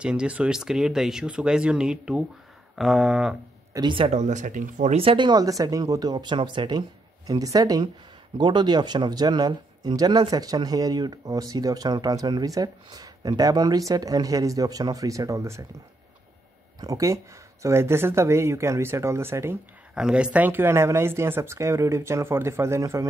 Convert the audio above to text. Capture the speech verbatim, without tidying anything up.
Changes, so it's create the issue. So guys, you need to uh, reset all the setting. For resetting all the setting, go to option of setting. In the setting, go to the option of general. In general section, here you see the option of transfer and reset. Then tap on reset, and here is the option of reset all the setting. Okay, so guys, this is the way you can reset all the setting. And guys, thank you and have a nice day, and subscribe our YouTube channel for the further information.